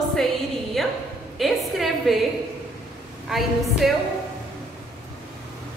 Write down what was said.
Você iria escrever aí no seu